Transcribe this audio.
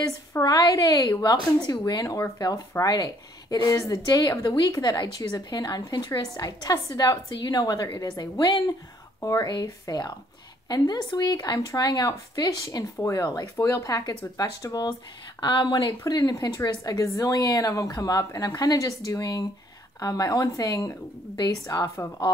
Is Friday. Welcome to Win or Fail Friday. It is the day of the week that I choose a pin on Pinterest. I test it out so you know whether it is a win or a fail. And this week I'm trying out fish in foil, like foil packets with vegetables. When I put it in Pinterest, a gazillion of them come up, and I'm kind of just doing my own thing based off of all